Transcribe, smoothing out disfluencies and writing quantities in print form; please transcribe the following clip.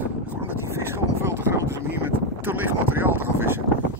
Gewoon omdat die vis gewoon veel te groot is om hier met te licht materiaal te gaan vissen.